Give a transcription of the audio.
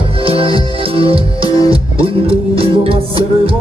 Un mundo más hermoso.